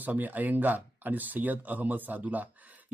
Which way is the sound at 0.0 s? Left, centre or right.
Right.